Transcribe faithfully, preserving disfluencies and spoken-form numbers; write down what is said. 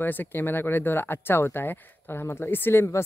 ऐसे camera quality थोड़ा अच्छा होता है थोड़ा, मतलब इसीलिए मेरे पास।